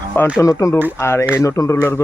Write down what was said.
তো নতুন রুল, আর এই নতুন রুলের।